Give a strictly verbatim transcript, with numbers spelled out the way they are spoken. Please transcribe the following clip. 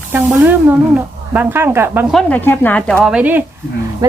จังบ่ลืมเนาะลุงเนาะบางครั้งก็บางคนก็แคปหน้าจอไว้ดิ อืม